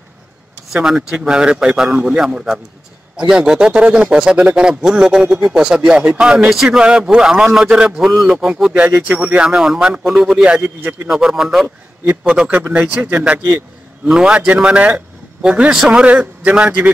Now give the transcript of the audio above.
ସେମାନେ ଠିକ ଭାବରେ ପାଇପାରୁନ୍ ବୋଲି ଆମର ଦାବି ହେଇଛେ। ଆଜ୍ଞା, ଗତ ଥର ଯେନ୍ ପଇସା ଦେଲେ, କାଣା ଭୁଲ ଲୋକଙ୍କୁ ବି ପଇସା ଦିଆ ହେଇଥିଲା? ହଁ, ନିଶ୍ଚିତ ଭାବେ ଆମର ନଜରରେ ଭୁଲ ଲୋକଙ୍କୁ ଦିଆଯାଇଛି ବୋଲି ଆମେ ଅନୁମାନ କଲୁ ବୋଲି ଆଜି ବିଜେପି ନଗର ମଣ୍ଡଳ ଇ ପଦକ୍ଷେପ ନେଇଛି, ଯେନ୍ଟା କି ନୂଆ ଯେନ୍ମାନେ କୋଭିଡ ସମୟରେ ଯେନ୍ମାନେ ଜୀବିକା।